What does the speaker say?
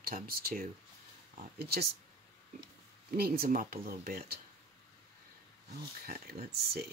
tubs too. It just neatens them up a little bit. Okay, let's see.